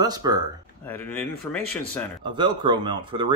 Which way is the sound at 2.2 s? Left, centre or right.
Centre.